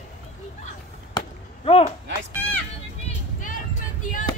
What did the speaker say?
Go. Nice.